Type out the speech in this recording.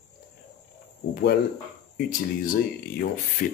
Ou pral itilize yon.